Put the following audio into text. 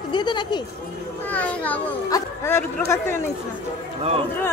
দিয়ে দে নাকি? আচ্ছা, রুদ্র কাছ থেকে নিস না। রুদ্র।